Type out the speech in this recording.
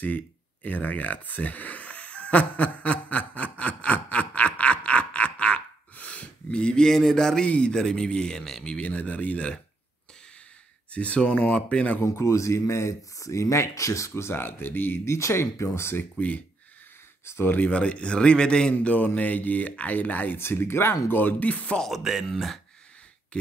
E ragazze. Mi viene da ridere, mi viene da ridere. Si sono appena conclusi i match, scusate, di Champions e qui sto rivedendo negli highlights il gran gol di Foden.